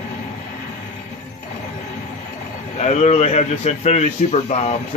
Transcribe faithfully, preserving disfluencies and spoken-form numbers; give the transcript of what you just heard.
I literally have just infinity super bombs.